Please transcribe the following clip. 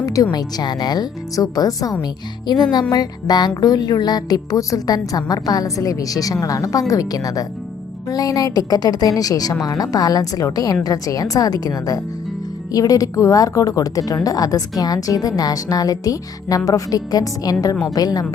To my channel Super Soumi. ഇന്ന് നമ്മൾ ബാംഗ്ലൂരിലുള്ള Tipu Sultan summer പാലസിലെ വിശേഷങ്ങളാണ് പങ്കുവെക്കുന്നത്. ഓൺലൈനായി ടിക്കറ്റ് എടുത്തതിന് ശേഷമാണ് പാലസിലോട്ട് എന്റർ ചെയ്യാൻ സാധിക്കുന്നത്. ഇവിടെ ഒരു QR code കൊടുത്തിട്ടുണ്ട്. അത് സ്കാൻ ചെയ്ത് nationality, number of tickets, enter mobile number.